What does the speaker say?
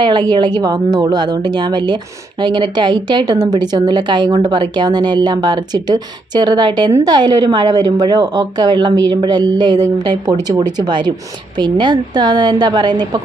ഇളകി ഇളകി വന്നോളൂ. അതുകൊണ്ട് ഞാൻ വലിയ ഇങ്ങനെ ടൈറ്റായിട്ടൊന്നും പിടിച്ചൊന്നുമില്ല. കൈ കൊണ്ട് പറിക്കാവുന്നതിനെല്ലാം പറിച്ചിട്ട് ചെറുതായിട്ട് എന്തായാലും ഒരു മഴ വരുമ്പോഴോ ഒക്കെ വെള്ളം വീഴുമ്പോഴോ എല്ലാം ഇതിങ്ങനെ പൊടിച്ച് പൊടിച്ച് വരും. പിന്നെ എന്താ പറയുന്നത്, ഇപ്പോൾ.